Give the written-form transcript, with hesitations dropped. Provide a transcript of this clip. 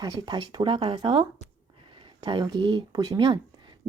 다시 돌아가서 자, 여기 보시면.